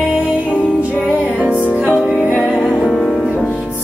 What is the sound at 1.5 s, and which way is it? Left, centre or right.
Music, left.